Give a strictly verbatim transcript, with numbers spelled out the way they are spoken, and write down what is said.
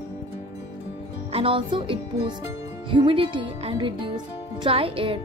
And also it boosts humidity and reduces dry air.